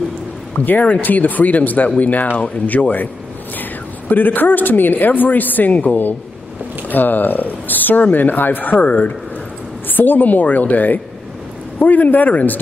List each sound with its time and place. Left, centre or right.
0.6 s speech: left
4.1 s speech: left